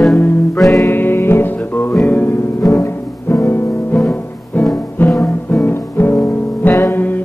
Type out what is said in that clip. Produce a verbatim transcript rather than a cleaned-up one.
Embraceable you. And.